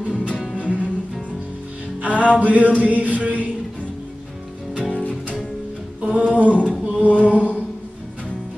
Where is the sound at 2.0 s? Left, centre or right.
Right.